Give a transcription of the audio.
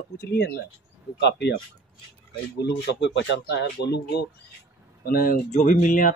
पूछ लिए ना तो काफ़ी आपका। कहीं गोलू को सबको पहचानता है, गोलू को माने जो भी मिलने आता।